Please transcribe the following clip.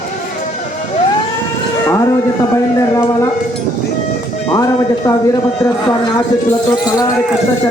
ఆరవ జత బయలుదేరి రావాలా? ఆరవ జత వీరభద్రస్వామి ఆశీస్సులతో తలారి పెద్ద.